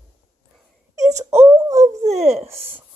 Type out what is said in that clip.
Is all of this.